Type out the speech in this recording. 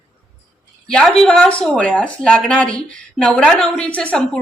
या विवाह सोहळ्यास लागणारी नवरा नवरीचे संपूर्ण.